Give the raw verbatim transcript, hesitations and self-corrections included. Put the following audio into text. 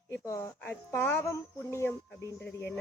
இப்போ அது பாவம் புண்ணியம் அப்படின்றது என்ன?